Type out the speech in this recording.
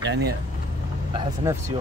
يعني أحس نفسي.